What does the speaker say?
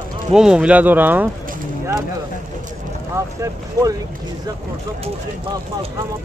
Бо муомила дора?